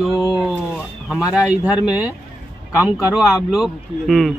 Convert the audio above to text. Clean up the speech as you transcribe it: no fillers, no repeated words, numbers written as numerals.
तो हमारा इधर में काम करो आप लोग।